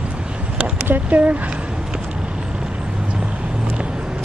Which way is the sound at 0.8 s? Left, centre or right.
Right.